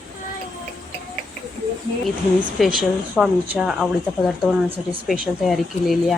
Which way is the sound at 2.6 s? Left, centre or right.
Centre.